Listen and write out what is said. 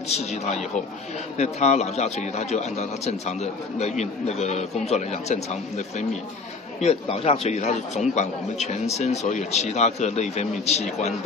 刺激它以后，那它脑下垂体它就按照它正常的那个工作来讲，正常的分泌。因为脑下垂体它是总管我们全身所有其他各内分泌器官。